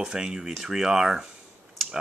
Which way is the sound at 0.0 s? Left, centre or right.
Centre.